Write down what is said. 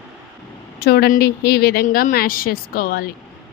చూడండి, ఈ విధంగా మ్యాష్ చేసుకోవాలి.